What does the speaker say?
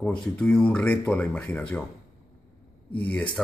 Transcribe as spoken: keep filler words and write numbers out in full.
Constituye un reto a la imaginación y está.